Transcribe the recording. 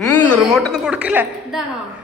റിമോട്ടൊന്നും കൊടുക്കില്ലേ? ഇതാണോ?